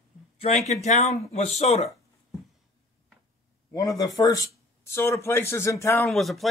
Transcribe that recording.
Drank in town was soda. One of the first soda places in town was a place.